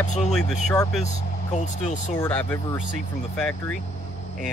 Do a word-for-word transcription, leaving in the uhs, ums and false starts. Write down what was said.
Absolutely the sharpest Cold Steel sword I've ever received from the factory.